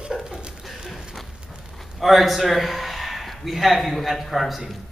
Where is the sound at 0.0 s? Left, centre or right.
Centre.